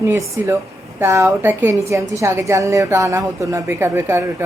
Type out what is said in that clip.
নিয়ে এসেছিলো, তা ওটা খেয়ে নিচ্ছি। আমি আগে জানলে ওটা আনা হতো না, বেকার বেকার ওটা।